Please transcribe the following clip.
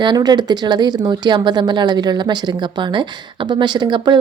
ഞാനിവിടെ എടുത്തിട്ടുള്ളത് 250 ml അളവിലുള്ള മെഷറിംഗ് കപ്പാണ്. അപ്പോൾ മെഷറിംഗ് കപ്പ്.